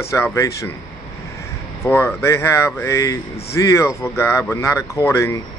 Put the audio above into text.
Salvation. For they have a zeal for God, but not according